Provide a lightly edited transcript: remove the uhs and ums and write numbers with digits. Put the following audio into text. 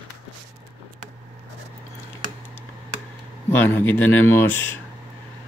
Bueno, aquí tenemos.